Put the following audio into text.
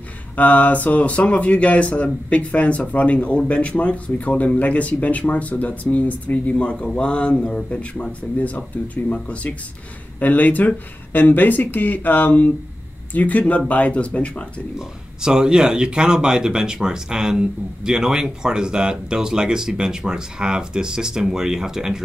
So some of you guys are big fans of running old benchmarks. We call them legacy benchmarks. So that means 3DMark 01 or benchmarks like this up to 3DMark 06 and later. And basically, you could not buy those benchmarks anymore. So yeah, you cannot buy the benchmarks. And the annoying part is that those legacy benchmarks have this system where you have to enter